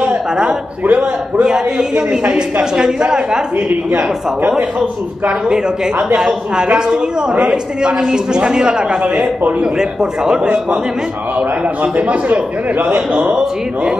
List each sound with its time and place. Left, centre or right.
0.8 s a man's voice: right
1.4 s a man's voice: centre
5.9 s a man's voice: right
6.5 s a man's voice: centre
11.3 s a man's voice: right